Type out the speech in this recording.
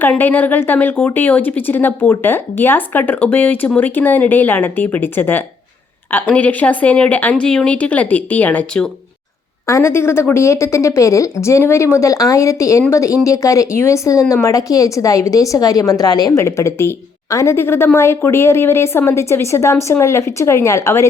കണ്ടെയ്നറുകൾ തമ്മിൽ കൂട്ടിയോജിപ്പിച്ചിരുന്ന പൂട്ട് gas cutter ഉപയോഗിച്ച് മുറിക്കുന്നതിനിടയിലാണ് തീ പിടിച്ചത്. അഗ്നിരക്ഷാസേനയുടെ 5 യൂണിറ്റുകളെത്തി തീയണച്ചു. അനധികൃത കുടിയേറ്റത്തിന്റെ പേരിൽ ജനുവരി മുതൽ 1080 ഇന്ത്യക്കാരെ യുഎസിൽ നിന്ന് മടക്കി അയച്ചതായി വിദേശകാര്യ മന്ത്രാലയം വെളിപ്പെടുത്തി. അനധികൃതമായി കുടിയേറിയവരെ സംബന്ധിച്ച വിശദാംശങ്ങൾ ലഭിച്ചു കഴിഞ്ഞാൽ അവരെ